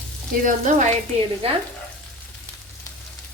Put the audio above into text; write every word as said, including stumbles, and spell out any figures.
ഇതൊന്ന് വഴറ്റിയെടുക്കാം.